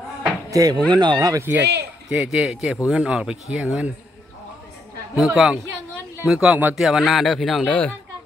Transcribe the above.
เจ้ผู้เงินออกเนาะไปเคลียร์เจ้ผู้เงินออกไปเคลียร์เงิน มือกล้อง มือกล้องมาเตี้ยวันหน้าเด้อพี่น้องเด้อ